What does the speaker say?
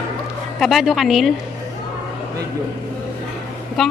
Kabado ka, Nil? Medyo. Mukhang